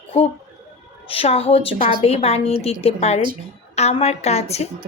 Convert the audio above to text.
খুব সহজভাবেই বানিয়ে দিতে পারেন। আমার কাছে।